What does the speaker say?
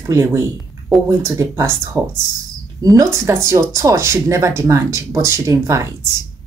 Pull away owing to the past hurts. Note that your touch should never demand, but should invite.